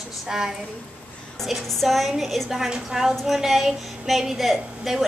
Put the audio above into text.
Society. If the sun is behind the clouds one day, maybe that they wouldn't.